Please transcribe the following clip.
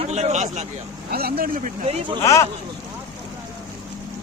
காசு. அது அந்த வண்டியில போயிட்டு.